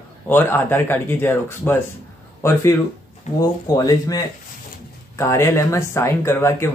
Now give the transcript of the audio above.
और आधार कार्ड की जेरोक्स, बस। और फिर वो कॉलेज में कार्यालय में साइन करवा के।